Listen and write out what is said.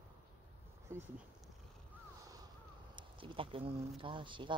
スリスリ。ちびたくんがしが。